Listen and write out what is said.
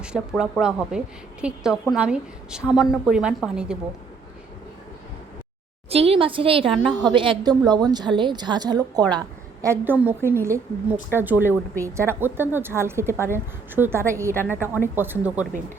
মশলা পোড়া পোড়া হবে, ঠিক তখন আমি সামান্য পরিমাণ পানি দেব। চিংড়ি মাছের এই রান্না হবে একদম লবণ ঝালে ঝাঁঝালো কড়া, একদম মুখে নিলে মুখটা জ্বলে উঠবে। যারা অত্যন্ত ঝাল খেতে পারেন শুধু তারা এই রান্নাটা অনেক পছন্দ করবেন।